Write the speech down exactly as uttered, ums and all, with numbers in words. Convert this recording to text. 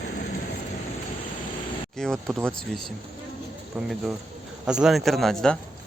Такий от по двадцять вісім помідор. А зелений тринадцять, да?